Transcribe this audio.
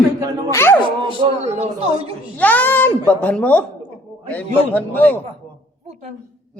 Yan! Babhan mo. Ay, babhan mo.